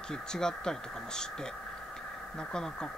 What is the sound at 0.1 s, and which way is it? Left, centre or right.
Speech, centre.